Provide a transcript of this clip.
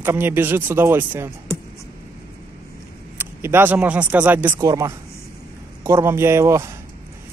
Ко мне бежит с удовольствием. И даже, можно сказать, без корма. Кормом я его.